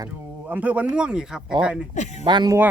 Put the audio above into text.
อยู่อำเภอบ้านม่วงนี่ครับใกล้ๆนี่ บ้านม่วง